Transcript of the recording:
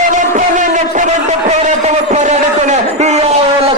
పన్నెండు పోరాటం పోరాడుతున్న ఈ ఆవుల.